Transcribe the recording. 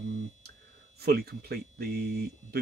fully complete the